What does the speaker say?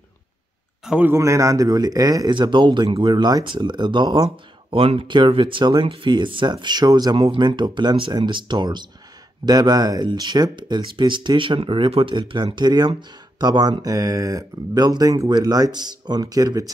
أول جملة هنا عندي بيقول لي A is a building where lights، الإضاءة، on curved ceiling، في السقف، show the movement of planets and stars. ده بقى ال ship، ال space station، ال robot، ال planetarium. طبعا building where lights on curved.